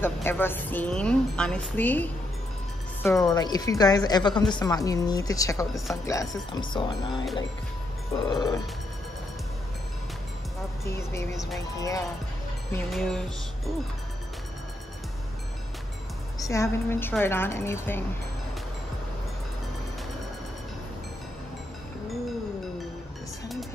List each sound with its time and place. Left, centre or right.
0.0 s a woman's voice: centre
11.0 s a woman's voice: centre
12.7 s music: centre
16.3 s a woman's voice: centre